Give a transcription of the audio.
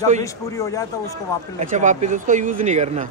जब विश पूरी हो जाए तो उसको वापस। अच्छा, वापस उसको यूज नहीं करना।